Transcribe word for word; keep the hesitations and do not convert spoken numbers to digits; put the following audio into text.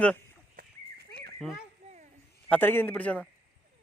അത്രയ്ക്ക് നീന്തി പിടിച്ചോന്നാ.